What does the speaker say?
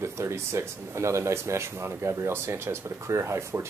To 36. Another nice match from Ana Gabriel Sanchez, but a career high 14.